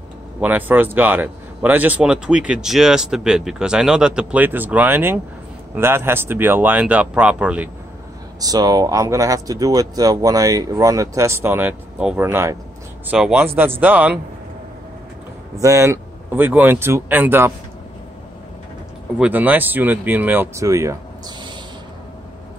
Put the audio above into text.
when I first got it. But I just want to tweak it just a bit because I know that the plate is grinding. That has to be aligned up properly. So I'm gonna have to do it when I run a test on it overnight. So once that's done, then we're going to end up with a nice unit being mailed to you.